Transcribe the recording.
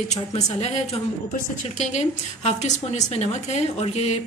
चाट मसाला है जो हम ऊपर से छिड़केंगे। हाफ टी स्पून इसमें नमक है और ये।